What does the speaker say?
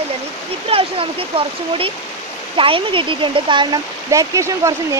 ഇപ്രാവശ്യം നമുക്ക് കുറച്ചും കൂടി ടൈം കിട്ടിയിട്ടുണ്ട്, കാരണം വെക്കേഷൻ കുറച്ച്.